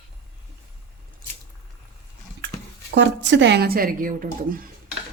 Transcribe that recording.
കുറച്ച് തേങ്ങ ചിരകി ഇട്ട് കൊടുത്തു.